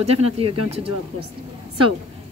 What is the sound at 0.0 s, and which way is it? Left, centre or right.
Speech, right.